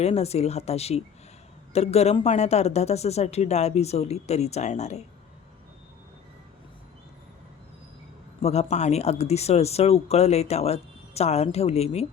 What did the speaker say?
नसेल हाताशी तर गरम पाण्यात अर्धा तासासाठी डाळ भिजवली तरी चालणार आहे. बघा, पाणी अगदी सळसळ उकळलं आहे, त्यावर चाळण ठेवली मी.